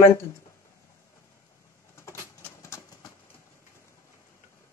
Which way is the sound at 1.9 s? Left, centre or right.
Left.